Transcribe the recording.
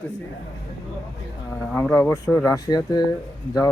আমরা অবশ্য রাশিয়াতে যাওয়ার।